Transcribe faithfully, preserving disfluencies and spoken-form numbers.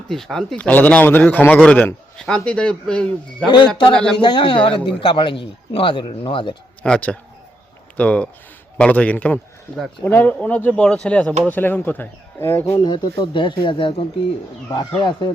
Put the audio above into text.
শান্তি। আল্লাহ যেন আমাদেরকে ক্ষমা করে দেন। শান্তি দেয়, এই ঝামেলাটা আল্লাহ মুক্তি দেয় দিন কাবাড়ি নোয়াদের নোয়াদের। আচ্ছা, তো ভালো থাকেন, কেমন? যাক। ওনার ওনার যে বড় ছেলে আছে, বড় ছেলে এখন কোথায়? এখন হয়তো তো দেশ হয়ে আছে, এখন কি বাসায় আছে।